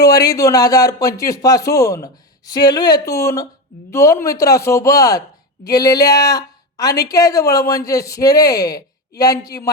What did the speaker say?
February 2025 पासून सेलू येथून दोन मित्रासोबत गेलेल्या अनिकेत बळवंत शेरे यांची.